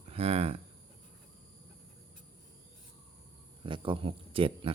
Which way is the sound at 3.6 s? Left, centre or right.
Right.